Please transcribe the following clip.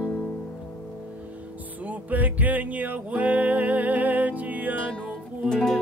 Su pequeña huella no.